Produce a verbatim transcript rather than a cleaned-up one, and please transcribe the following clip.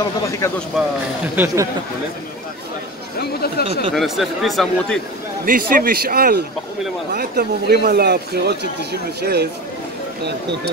המקום הכי קדוש בשוק, ונוסף את מי שמו אותי. ניסים משאל, מה אתם אומרים על הבחירות של תשעים ושש?